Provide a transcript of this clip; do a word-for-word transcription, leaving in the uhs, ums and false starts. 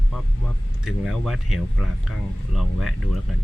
วับวับถึงแล้ววัดเหวปลากั้งลองแวะดูแล้วกัน